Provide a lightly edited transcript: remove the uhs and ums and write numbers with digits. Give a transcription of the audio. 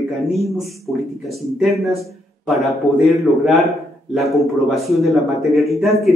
Mecanismos, sus políticas internas para poder lograr la comprobación de la materialidad que